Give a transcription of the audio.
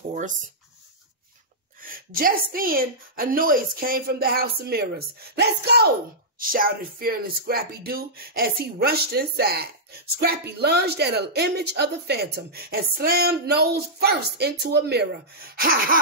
Course. Just then, a noise came from the House of Mirrors. "Let's go!" shouted fearless Scrappy-Doo as he rushed inside. Scrappy lunged at an image of the Phantom and slammed nose first into a mirror. "Ha ha!"